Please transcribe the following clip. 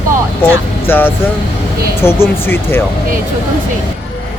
뽀짜. 뽀짜은 예. 조금 sweet해요. 예, 조금 sweet.